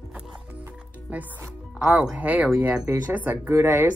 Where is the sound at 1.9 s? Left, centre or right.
Centre.